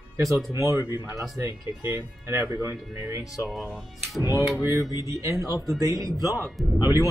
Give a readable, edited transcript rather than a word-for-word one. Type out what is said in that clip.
Okay, so tomorrow will be my last day in KK, and then I'll be going to Miri. So tomorrow will be the end of the daily vlog. I really want